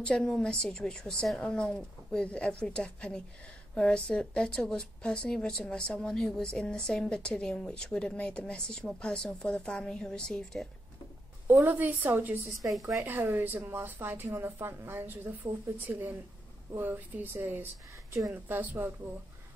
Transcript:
General message which was sent along with every deathpenny, whereas the letter was personally written by someone who was in the same battalion, which would have made the message more personal for the family who received it. All of these soldiers displayed great heroism whilst fighting on the front lines with the 4th Battalion Royal Fusiliers during the First World War.